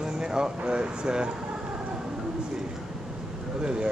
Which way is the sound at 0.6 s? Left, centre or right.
Centre.